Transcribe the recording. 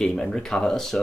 Game and recover a